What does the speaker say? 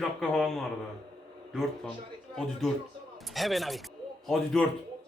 Dakika falan var daha. 4 lan. Hadi 4. Hemen abi. Hadi 4.